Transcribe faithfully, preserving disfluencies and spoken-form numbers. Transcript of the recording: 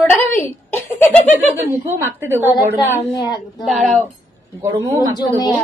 ওটা খাবি? ওকে মুখেও মাখতে দেবো গরমে। আমি একদম দাঁড়াও, গরমেও মাখতে দেবো।